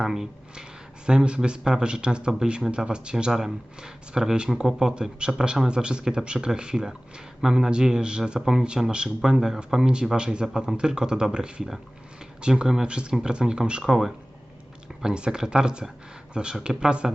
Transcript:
Zdajemy sobie sprawę, że często byliśmy dla Was ciężarem, sprawialiśmy kłopoty. Przepraszamy za wszystkie te przykre chwile. Mamy nadzieję, że zapomnicie o naszych błędach, a w pamięci Waszej zapadną tylko te dobre chwile. Dziękujemy wszystkim pracownikom szkoły, pani sekretarce za wszelkie prace.